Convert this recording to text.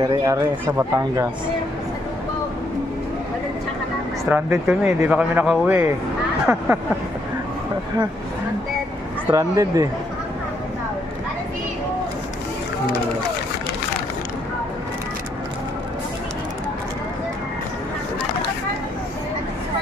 Are-are sa Batangas. Stranded kami, di ba kami nakauwi? Stranded eh.